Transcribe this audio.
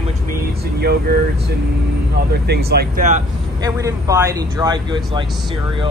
Sandwich meats and yogurts and other things like that. And we didn't buy any dry goods like cereal.